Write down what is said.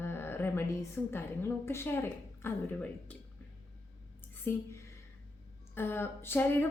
റെമഡീസും കാര്യങ്ങളും ഒക്കെ ഷെയർ ചെയ്യും. അതൊരു വഴിക്ക്. ശരീരം.